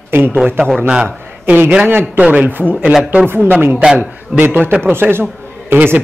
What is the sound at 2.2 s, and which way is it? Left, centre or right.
Speech, right.